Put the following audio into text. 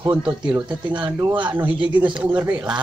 Huntu tilu teh tinggal dua, nu hiji ge geus unger deui.